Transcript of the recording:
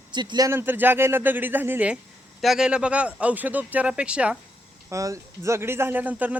चिटल्यानंतर ज्या गाईला दगडी झालेली आहे त्या गाईला बघा औषधोपचारापेक्षा दगडी झाल्यानंतर.